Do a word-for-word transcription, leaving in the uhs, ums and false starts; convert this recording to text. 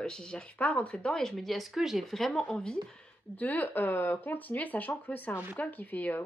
J'arrive pas à rentrer dedans et je me dis est-ce que j'ai vraiment envie de euh, continuer, sachant que c'est un bouquin qui fait euh,